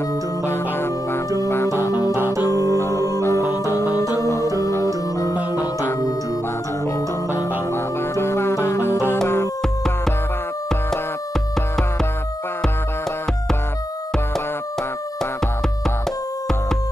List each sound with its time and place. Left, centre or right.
0.5 s music: left
2.7 s music: left
4.6 s organ: left
5.1 s music: left
7.5 s music: left